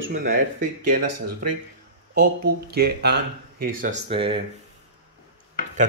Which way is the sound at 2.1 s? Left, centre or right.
Right.